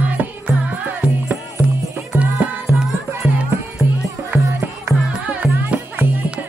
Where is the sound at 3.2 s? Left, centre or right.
Centre.